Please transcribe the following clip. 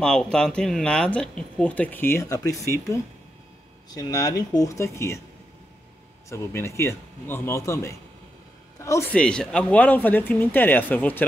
Mal, tá? Não tem nada em curto aqui, a princípio. Não tem nada em curto aqui. Essa bobina aqui, normal também. Ou seja, agora eu vou fazer o que me interessa. Eu vou tirar.